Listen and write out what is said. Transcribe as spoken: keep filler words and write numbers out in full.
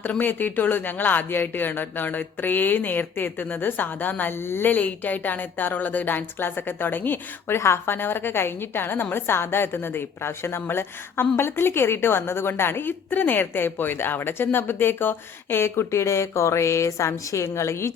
മാത്രമേ എത്തിയിട്ടുള്ളൂ. ഞങ്ങൾ ആദ്യമായിട്ട് കണ്ടോ ഇത്രയും നേരത്തെ എത്തുന്നത്. സാധാ നല്ല ലേറ്റ് ആയിട്ടാണ് എത്താറുള്ളത്. ഡാൻസ് ക്ലാസ് ഒക്കെ തുടങ്ങി ഒരു half an hour ഒക്കെ കഴിഞ്ഞിട്ടാണ് നമ്മൾ സാധാ എത്തുന്നത്. ഇപ്രാവശ്യം നമ്മൾ അമ്പലത്തിൽ കയറിയിട്ട് വന്നത് കൊണ്ടാണ് ഇത്ര നേരത്തെ ആയി പോയത്. അവിടെ ചെന്നപ്പോഴത്തേക്കോ ഏ കുട്ടിയുടെ കുറേ സംശയങ്ങൾ ഈ.